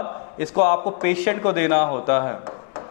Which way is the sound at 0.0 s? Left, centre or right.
Centre.